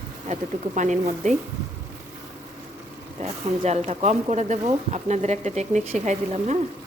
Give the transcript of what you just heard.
এতটুকু পানির মধ্যেই। তো এখন জালটা কম করে দেব। আপনাদের একটা টেকনিক শেখাই দিলাম, হ্যাঁ।